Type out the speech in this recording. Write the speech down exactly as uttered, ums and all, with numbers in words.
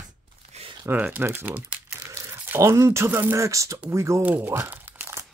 All right, next one. On to the next we go.